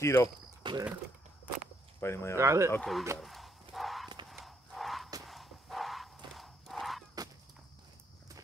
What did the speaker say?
Mosquito. Where? Biting my arm. Got it? Okay, we got him.